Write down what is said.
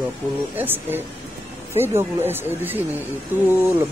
V20 SE. V20 SE di sini itu